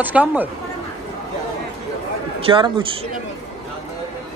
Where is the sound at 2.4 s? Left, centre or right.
Centre.